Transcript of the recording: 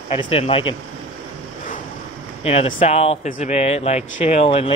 I just didn't like him. You know, the South is a bit like chill and